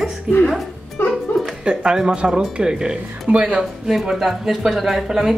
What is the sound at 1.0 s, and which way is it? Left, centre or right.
Music, left.